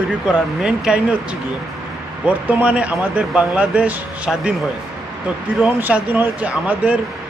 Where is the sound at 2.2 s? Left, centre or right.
Centre.